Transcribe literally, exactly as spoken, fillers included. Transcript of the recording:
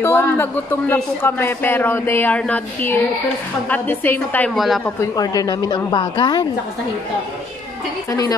Gutom na gutom na po kami pero they are not here. At the same time, wala pa po yung order namin, ang bagal. Saka sa hita. Kanina.